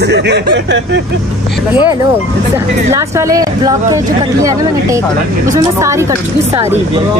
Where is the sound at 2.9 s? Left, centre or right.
Centre.